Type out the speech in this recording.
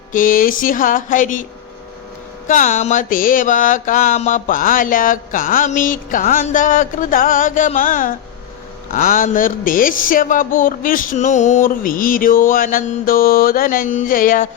കേശിഹ ഹരി. കാമദേവ കാമപാല കാമി കാന്ത കൃതാഗമ. ആ നിർദ്ദേശ വപുർവിഷ്ണുർവീരോ അനന്തോ ധനഞ്ജയ.